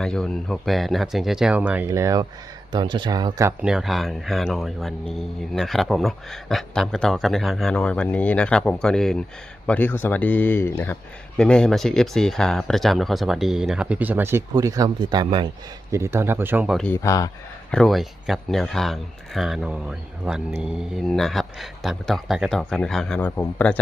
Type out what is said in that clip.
ยน 68 นะครับเสียงแจ้วมาอีกแล้ว ตอนเช้าๆกับแนวทางฮานอยวันนี้นะครับผมเนาะอ่ะตามกันต่อกับแนวทางฮานอยวันนี้นะครับผมก่อนอื่นบอกที่ขอสวัสดีนะครับแม่แม่ๆสมาชิก FC ขาประจำนครสวัสดีนะครับพี่พี่ๆสมาชิกผู้ที่เข้ามาติดตามใหม่ยินดีต้อนรับสู่ช่องเบาทีพารวยกับแนวทางฮานอยวันนี้นะครับ ตามกันต่อไปกันต่อกับแนวทางฮานอยผมประจำ